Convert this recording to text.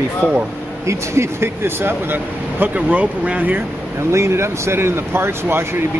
Before. He picked this up with a hook of rope around here and leaned it up and set it in the parts washer. He'd be